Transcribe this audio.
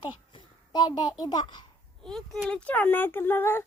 ഇതാ ഈ കിളിച്ച് വന്നേക്കുന്നത്.